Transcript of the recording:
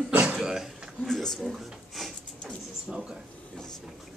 Guy. Is he a smoker? He's a smoker. He's a smoker.